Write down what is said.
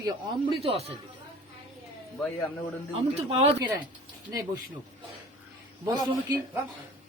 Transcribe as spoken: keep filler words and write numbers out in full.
অমৃত আছে। ভাই আপনি ওঠেন। অমৃত পাওয়া যায় নেই। বৈষ্ণব, বৈষ্ণব কি?